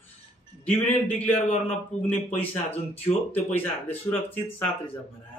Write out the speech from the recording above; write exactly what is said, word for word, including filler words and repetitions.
Dividend declare गर्न पुग्ने पैसा जुन थियो, त्यो पैसा हामीले सुरक्षित साथ रिजर्भमा राखेका।